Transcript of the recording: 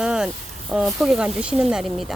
포개관주 쉬는 날입니다.